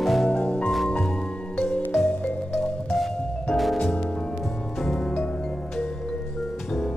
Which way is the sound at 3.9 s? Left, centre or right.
Left.